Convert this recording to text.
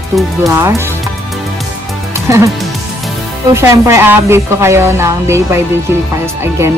To blush. So, syempre, update ko kayo ng day by day healing process again.